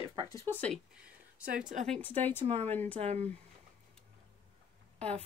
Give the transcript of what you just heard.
Of practice. We'll see. So I think today, tomorrow, and